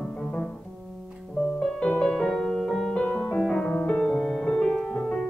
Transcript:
(no speech)